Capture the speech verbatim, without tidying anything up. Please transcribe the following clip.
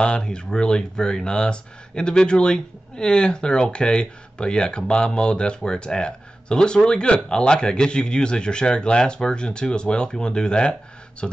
He's really very nice. Individually, eh, they're okay. But yeah, combined mode, that's where it's at. So it looks really good. I like it. I guess you could use it as your Shattered Glass version too as well if you want to do that. So.